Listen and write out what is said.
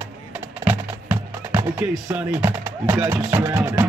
Okay, Sonny, we've got you surrounded.